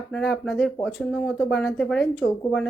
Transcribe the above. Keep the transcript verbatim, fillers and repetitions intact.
আপনারা আপনাদের পছন্দ মতো বানাতে পারেন, চৌকো বানাতে।